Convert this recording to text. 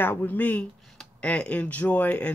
Out with me and enjoy.